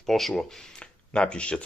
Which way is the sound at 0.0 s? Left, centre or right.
Centre.